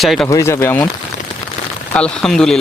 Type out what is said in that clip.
এটা হয়ে যাবে এমন। আলহামদুলিল্লাহ।